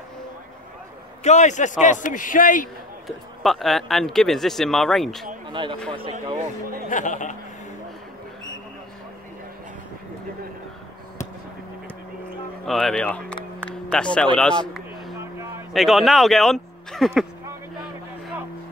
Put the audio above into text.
Guys, let's get some shape. But and Gibbons, this is in my range. I know, that's why I said go on. Oh, there we are. That's settled us. Hey, go on now, get on.